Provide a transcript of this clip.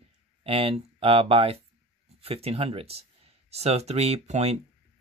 and by 15 hundredths. So 3.